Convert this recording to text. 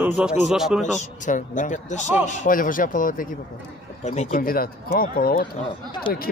Os ossos também estão. Lá perto das 6. Olha, vou jogar pela outra equipa, pá. Com o convidado. Com pela outra. Estou aqui.